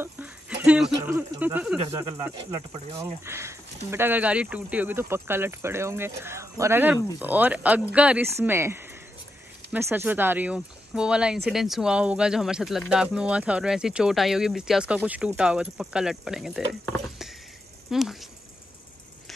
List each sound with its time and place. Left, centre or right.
0.0 s dog: centre
0.9 s speech: centre
1.8 s speech: right
3.3 s speech: centre